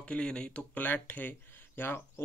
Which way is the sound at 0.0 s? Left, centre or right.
Centre.